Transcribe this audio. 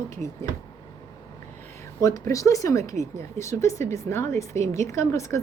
Квітня. От прийшло 7 квітня, і щоб ви собі знали і своїм діткам розказали.